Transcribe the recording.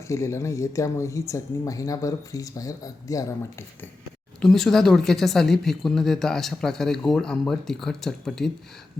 केलेला नाही आहे, त्यामुळे ही चटणी महिनाभर फ्रीज बाहेर अगदी आरामात टिकते. तुम्हीसुद्धा दोडक्याच्या साली फेकून न देता अशा प्रकारे गोड, आंबट, तिखट, चटपटीत.